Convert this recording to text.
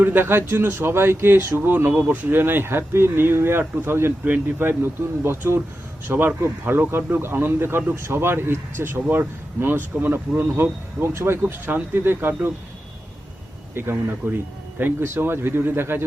দেখার জন্য সবাইকে শুভ নববর্ষ জানাই। Happy new year 2025। নতুন বছর সবার খুব ভালো কাটুক, আনন্দে কাটুক, সবার ইচ্ছে সবার মনস্কামনা পূরণ হোক এবং সবাই খুব শান্তিতে কাটুক, এ কামনা করি। Thank you so much ভিডিওটি দেখার জন্য।